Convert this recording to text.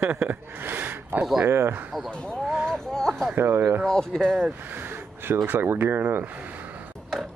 I was like, Yeah. I was like, Hell yeah. All she had. Shit looks like we're gearing up.